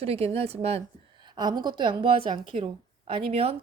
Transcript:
추리기는 하지만 아무것도 양보하지 않기로, 아니면.